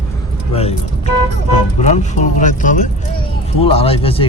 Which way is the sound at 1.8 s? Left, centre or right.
Left.